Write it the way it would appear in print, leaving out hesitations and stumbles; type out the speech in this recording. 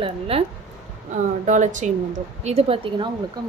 கலரில் dollar chain வந்துடும். இது பார்த்தீங்கன்னா உங்களுக்கு.